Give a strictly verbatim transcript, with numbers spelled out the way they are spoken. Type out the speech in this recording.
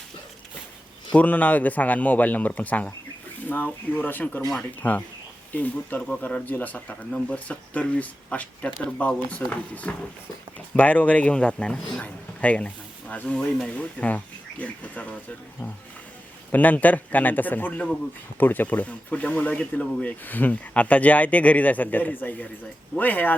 पूर्ण नाव एकदा सांगा आणि मोबाईल नंबर पण सांगा. नाव युवराज शंकर महाडिक. हां. टेंभू, तालुका कराड, जिल्हा सातारा. नंबर सत्तर वीस अठ्ठ्याहत्तर बावन्न सदतीस. बाहेर वगैरे घेऊन जात नाही ना? नाही. आहे का नाही? नाही, अजून वय नाही हो. हां. टेम्पो चढवा चढ. हां, पण नंतर का नाही तसं नाही? पुढलं बघू की. पुढच्या पुढं. पुढल्या मुला घेतलेलं बघूया की. आता जे आहे ते घरीच आहे सध्या तर. घरीच आहे, घरीच आहे. वय आहे.